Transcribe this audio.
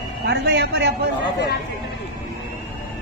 पारस भाई, यहाँ पर, यहाँ पर।